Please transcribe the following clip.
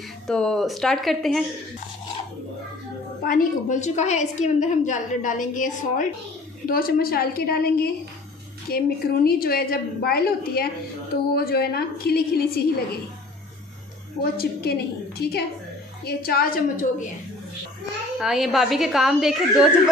तो स्टार्ट करते हैं। पानी उबल चुका है, इसके अंदर हम डालेंगे सॉल्ट, 2 चम्मच ऑयल के डालेंगे कि मैकरोनी जो है जब बॉयल होती है तो वो जो है ना खिली खिली सी ही लगे, वो चिपके नहीं, ठीक है। ये 4 चम्मच हो गए हैं। हाँ, ये भाभी के काम देखे, 2 चम्मच।